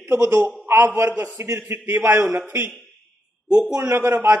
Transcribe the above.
એટલો બધો આ વર્ગ શિબિરથી ટેવાયો નથી. ગોકુળનગર.